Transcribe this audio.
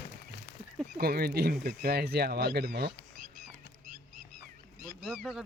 Comedy તો try છે આ વાગડમાં.